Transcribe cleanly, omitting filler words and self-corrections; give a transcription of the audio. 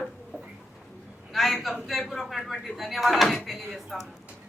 నా యొక్క హృదయపూర్వకమైనటువంటి ధన్యవాదాలు నేను తెలియజేస్తాను.